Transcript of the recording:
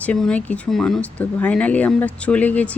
মনে হয় কিছু মানুষ। তো ফাইনালি আমরা চলে গেছি।